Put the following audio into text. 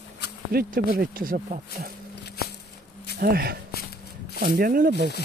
Ritto per ritto sono fatta. Quando viene poco.